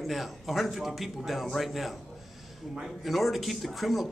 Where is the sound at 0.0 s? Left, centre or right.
Centre.